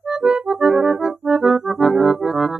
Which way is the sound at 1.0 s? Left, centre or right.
Centre.